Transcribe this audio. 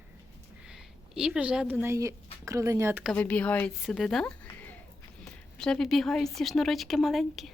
І вже до неї кроленятка вибігають сюди, да? Вже вибігають ці шнурочки маленькі.